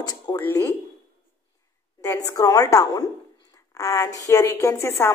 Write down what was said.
Only. Then scroll down and here you can see some